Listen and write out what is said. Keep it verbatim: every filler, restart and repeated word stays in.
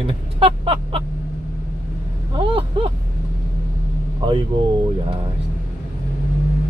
아이고, 야.